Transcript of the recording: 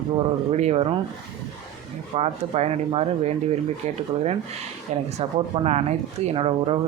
ஒரு ஒரு வீடியோ வரும், பார்த்து பயனடையுமாறு வேண்டி விரும்பி கேட்டுக்கொள்கிறேன். எனக்கு சப்போர்ட் பண்ண அனைத்து என்னோடய உறவு.